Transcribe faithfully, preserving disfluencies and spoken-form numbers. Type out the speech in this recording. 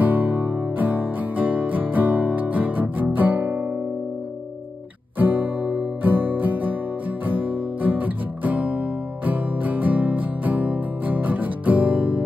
(no speech)